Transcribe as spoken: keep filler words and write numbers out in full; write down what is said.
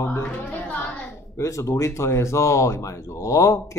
놀이터 안에서. 그렇죠. 놀이터에서 이 말이죠.